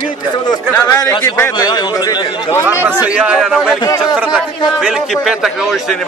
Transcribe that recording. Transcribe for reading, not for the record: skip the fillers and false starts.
На Велики петак. Варпа се јаја на Велики четвртак, Велики петак на уште.